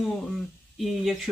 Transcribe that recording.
І якщо